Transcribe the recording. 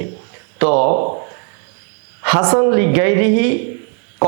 তো হাসান লি গায়রিহি।